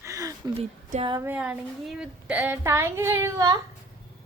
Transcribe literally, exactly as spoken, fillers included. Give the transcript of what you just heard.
വിറ്റാമയാണെങ്കിൽ tank കഴുകുക.